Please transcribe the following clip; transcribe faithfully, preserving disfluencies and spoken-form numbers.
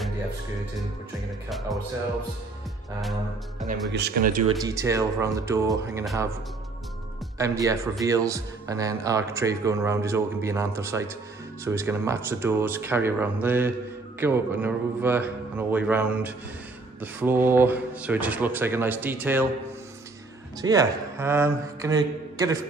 M D F skirting, which I'm gonna cut ourselves. Um, and then we're just gonna do a detail around the door. I'm gonna have M D F reveals and then architrave going around is all gonna be an anthracite. So it's gonna match the doors, carry around there, go up and over and all the way around the floor. So it just looks like a nice detail. So yeah, I'm gonna get a